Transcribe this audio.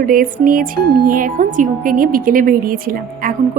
Rest নিয়েছি, নিয়ে এখন চিকুকে নিয়ে বিকেলে বেরিয়েছিলাম। এখন।